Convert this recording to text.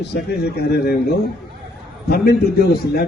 Secretary కార్యాలయంలో permanent ఉద్యోగస్తులు.